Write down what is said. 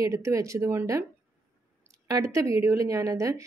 എടുത്തു വെച്ചതുകൊണ്ട് അടുത്ത വീഡിയോയിൽ ഞാനത്